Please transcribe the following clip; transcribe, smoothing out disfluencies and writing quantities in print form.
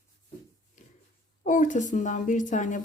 Ortasından bir tane.